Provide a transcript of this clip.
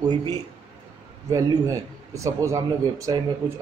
कोई भी वैल्यू है, तो सपोज़ आपने वेबसाइट में कुछ।